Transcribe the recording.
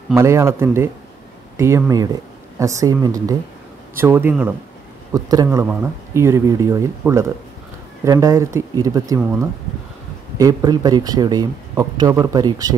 മലയാളത്തിന്റെ TMAയുടെ അസൈൻമെൻറ്റിന്റെ ചോദ്യങ്ങളും ഉത്തരങ്ങളുമാണ് ഈ ഒരു വീഡിയോയിൽ ഉള്ളത്. 2023 ഏപ്രിൽ പരീക്ഷയുടെയും ഒക്ടോബർ പരീക്ഷ.